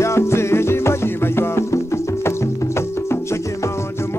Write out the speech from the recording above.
Yapse shima shima yuap. Shaki ma.